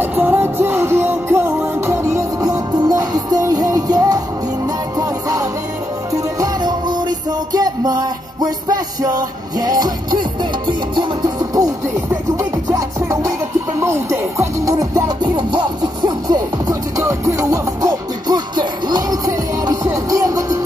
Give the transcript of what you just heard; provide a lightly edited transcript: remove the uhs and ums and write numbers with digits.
떨어지지 않고 한 자리에서 걷던 나게 stay hey yeah. 빛날 거리 사람은 그게 바로 우리 소개말. We're special, yeah. Stray Kids 내 뒤에 팀은 특수 부대. 세계 그 자체로 위가 특별 무대. 관중들은 따로 필요 없지 축제. 절대 널 필요 없어 꽃빛 불때. Limited edition 이런 것도.